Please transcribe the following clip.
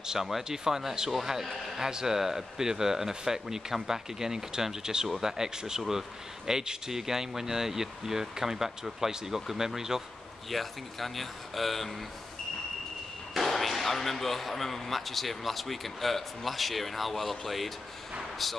Somewhere. Do you find that sort of has a bit of an effect when you come back again in terms of just sort of that extra sort of edge to your game when you're coming back to a place that you've got good memories of? Yeah, I think it can, yeah. I mean, I remember matches here from last week and from last year and how well I played. So.